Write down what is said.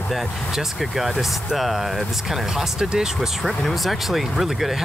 That Jessica got this kind of pasta dish with shrimp, and it was actually really good. It